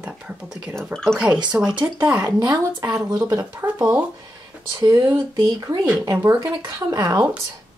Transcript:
That purple to get over. Okay, so I did that. Now let's add a little bit of purple to the green, and we're gonna come out.